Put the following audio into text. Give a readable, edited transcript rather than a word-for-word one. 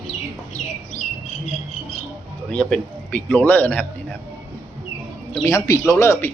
ตัวนี้จะเป็นปีก roller นะครับนี่นะครับ จะมีทั้งปีก roller ปีก